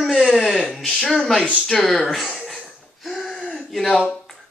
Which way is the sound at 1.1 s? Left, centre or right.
Centre.